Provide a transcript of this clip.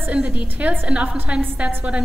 In the details, and oftentimes that's what I'm